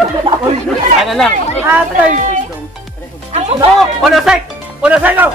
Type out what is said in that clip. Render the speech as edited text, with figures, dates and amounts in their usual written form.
Ano lang? Atay. Ang No! Uno sec! Uno sec!